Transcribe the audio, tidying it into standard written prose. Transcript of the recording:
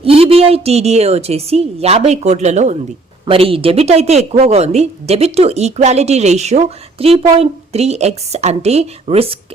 EBITDA వచ్చేసి 50 కోట్లలో ఉంది. మరి డెబిట్ అయితే ఎక్కువగా ఉంది. Debt to equity ratio 3.3x అంటే రిస్క్.